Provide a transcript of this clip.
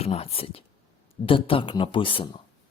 Де так написано.